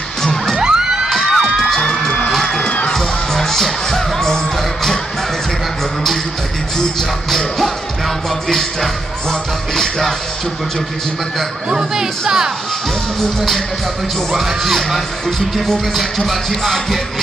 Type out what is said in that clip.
Now I'm Mr. Wanna Mr. 조건적이지만 난 Movie star. 여자보다 장난감을 좋아하지만 우습게 보면 상처받지 않겠니.